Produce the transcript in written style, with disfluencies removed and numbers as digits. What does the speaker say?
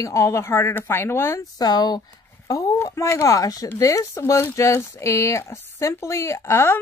All the harder to find ones. So, oh my gosh, this was just a simply